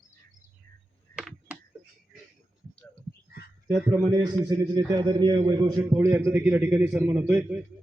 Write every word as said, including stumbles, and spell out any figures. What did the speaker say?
त्याचप्रमाणे शिवसेनेचे नेते आदरणीय वैभव शेठ पवळे यांचा देखील या ठिकाणी सन्मान होतोय.